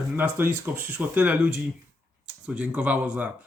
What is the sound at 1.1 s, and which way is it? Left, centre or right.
Speech, right.